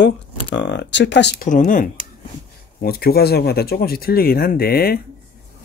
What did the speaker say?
7, 80%는 뭐 교과서마다 조금씩 틀리긴 한데.